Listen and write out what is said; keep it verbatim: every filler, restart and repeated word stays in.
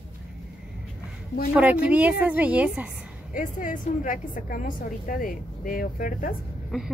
Bueno, Por aquí vi estas bellezas. Este es un rack que sacamos ahorita de, de ofertas.